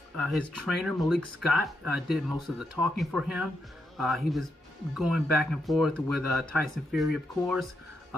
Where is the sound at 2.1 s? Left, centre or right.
Centre.